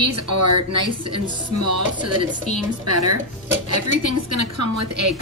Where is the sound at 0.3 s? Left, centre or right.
Right.